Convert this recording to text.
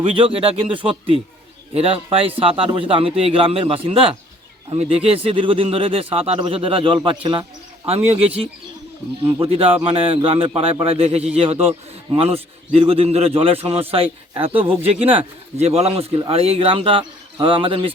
অভিযোগ এটা কিন্তু সত্যি। এটা প্রায় 7-8 বছর, আমি তো এই গ্রামের বাসিন্দা, আমি দেখে এসেছি দীর্ঘদিন ধরে যে 7-8 বছর ধরে জল পাচ্ছে না। আমিও গেছি প্রতিটা মানে গ্রামের পাড়ায় পাড়ায় দেখেছি যে হয়তো মানুষ দীর্ঘদিন ধরে জলের সমস্যায় এত ভুগছে কি না যে বলা মুশকিল। আর এই গ্রামটা আমাদের।